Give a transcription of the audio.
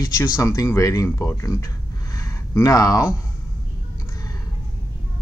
Teach you something very important. Now,